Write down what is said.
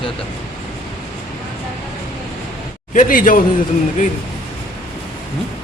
હતા. કેટલી ઇજાઓ થઈ છે તમને, કઈ રીતે?